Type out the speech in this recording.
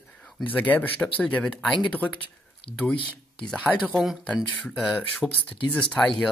Und dieser gelbe Stöpsel, der wird eingedrückt durch diese Halterung. Dann schwupst dieses Teil hier.